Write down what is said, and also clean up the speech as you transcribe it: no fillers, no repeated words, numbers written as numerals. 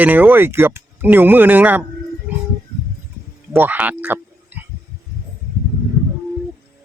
นี่โอ้ยเกือบนิ้วมือหนึงนะครับ บ่หักครับ